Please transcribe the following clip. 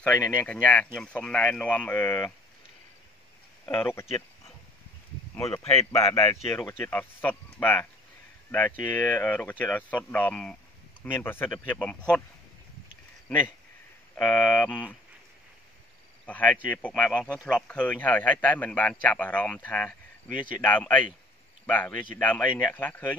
ស្រីអ្នកនាងកញ្ញាខ្ញុំសូមណែនាំរុក្ខជាតិមួយប្រភេទបាទដែលជារុក្ខជាតិឱសថបាទដែលជារុក្ខជាតិឱសថដ៏មានប្រសិទ្ធភាពបំផុតនេះ។ប្រហែលជាពុកម៉ែបងប្អូនធ្លាប់ឃើញហើយតែមិនបានចាប់អារម្មណ៍ថាវាជាដើមអីបាទវាជាដើមអីអ្នកខ្លះឃើញ។